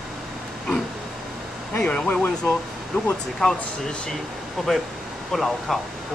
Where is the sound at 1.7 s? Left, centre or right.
Left.